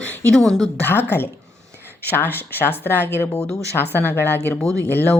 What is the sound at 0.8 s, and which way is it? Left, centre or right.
Speech, left.